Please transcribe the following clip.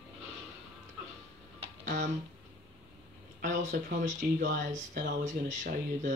I also promised you guys that I was going to show you the